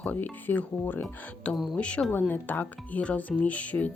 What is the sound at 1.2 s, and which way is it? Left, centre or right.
Speech, centre.